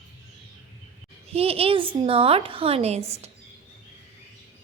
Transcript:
He is not honest.